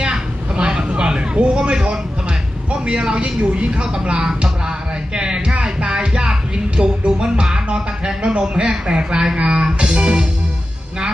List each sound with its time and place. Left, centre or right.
0.6 s vehicle: right
0.9 s a sound: right
2.8 s speech: right
3.5 s speech: right
4.1 s music: right
8.9 s speech: right
9.3 s music: right